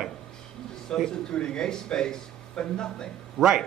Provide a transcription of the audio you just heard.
Substituting a space for nothing. Right.